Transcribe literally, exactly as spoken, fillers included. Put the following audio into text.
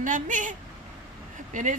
남미. 베네.